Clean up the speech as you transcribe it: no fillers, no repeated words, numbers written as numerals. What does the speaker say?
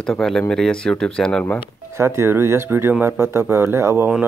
तपाईहरुलाई मेरो यस युट्युब च्यानलमा। साथीहरु, यस भिडियो मार्फत तपाईहरुलाई अब आउन।